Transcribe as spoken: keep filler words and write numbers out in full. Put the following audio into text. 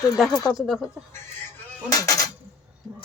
তো দেখো কত, দেখো তো।